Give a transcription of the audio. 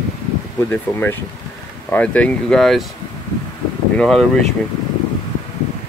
to put the information. All right, thank you guys. You know how to reach me.